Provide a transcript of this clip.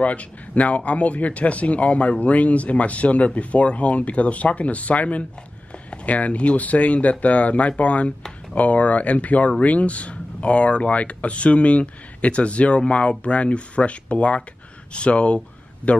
Garage. Now I'm over here testing all my rings in my cylinder before hone because I was talking to Simon and he was saying that the Nippon or NPR rings are like, assuming it's a 0 mile brand new fresh block, so the